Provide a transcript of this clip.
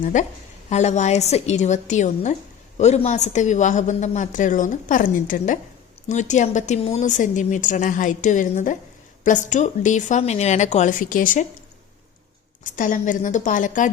ആളുടെ വയസ്സ് 21. ഒരു മാസത്തെ വിവാഹബന്ധം മാത്രമേ ഉള്ളൂ എന്ന് പറഞ്ഞിട്ടുണ്ട്. 153 സെൻറ്റിമീറ്ററാണ് ഹൈറ്റ് വരുന്നത്. +2, D.Pharm എന്നിവയാണ് ക്വാളിഫിക്കേഷൻ. സ്ഥലം വരുന്നത് പാലക്കാട്.